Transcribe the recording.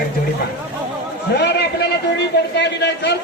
जोडी पहा. जर आपल्याला जोडी मोडता आली नाही तर.